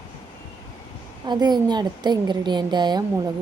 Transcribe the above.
അത് കഴിഞ്ഞ് അടുത്ത ഇൻഗ്രീഡിയന്റായ മുളക്.